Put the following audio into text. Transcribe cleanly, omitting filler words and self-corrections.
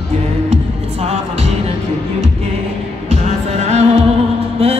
Yeah, it's hard for me to communicate the thoughts that I hold, but.